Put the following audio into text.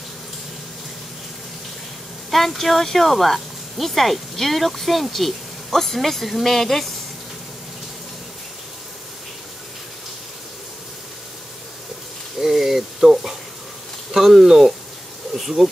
タンチョウショウは2歳16センチ、オスメス不明です。タンのすごく。